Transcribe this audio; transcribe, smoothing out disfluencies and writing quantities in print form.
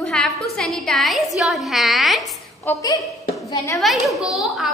You have to sanitize your hands, okay? Whenever you go